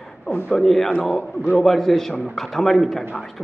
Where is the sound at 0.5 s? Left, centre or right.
Centre.